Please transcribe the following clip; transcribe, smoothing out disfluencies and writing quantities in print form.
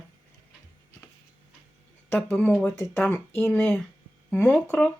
Так би мовити, там і не мокро.